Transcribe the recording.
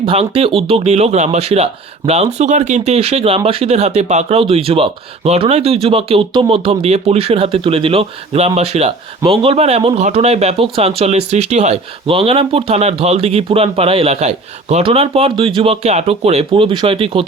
ভাঙতে উদ্যোগ নিল গ্রামবাসীরা। ব্রাউন সুগার কিনতে এসে গ্রামবাসীদের হাতে পাকড়াও দুই যুবক। ঘটনায় দুই যুবককে উত্তম মধ্যম দিয়ে পুলিশের হাতে তুলে দিল গ্রামবাসীরা। মঙ্গলবার এমন ঘটনায় ব্যাপক চাঞ্চল্যের সৃষ্টি হয় গঙ্গারামপুর থানার ধলদিঘি পুরানপাড়া এলাকায়। ঘটনার পর দুই যুবককে আটক করে পুরো বিষয়টি খতিয়ে